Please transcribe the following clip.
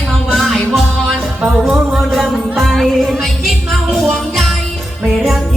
มาไหว้วอน เป่างองอนรำไป ไม่คิดมาห่วงใย ไม่รัก